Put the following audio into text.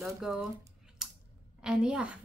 Logo. And yeah,